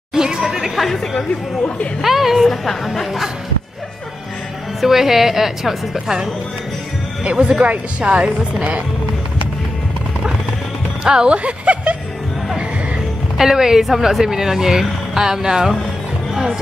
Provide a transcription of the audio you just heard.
You got to do the casual thing when people walk in. Hey! Snap out my nose. So we're here at Chelmsford's Got Talent. It was a great show, wasn't it? Oh. Eloise, I'm not zooming in on you. I am now. Oh.